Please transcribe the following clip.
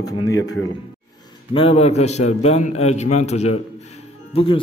Bakımını yapıyorum. Merhaba arkadaşlar, ben Ercüment Hoca. Bugün